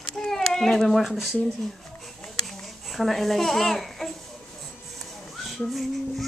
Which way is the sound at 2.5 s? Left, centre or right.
Centre.